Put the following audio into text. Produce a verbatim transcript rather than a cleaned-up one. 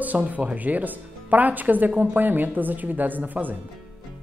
Produção de forrageiras, práticas de acompanhamento das atividades na fazenda.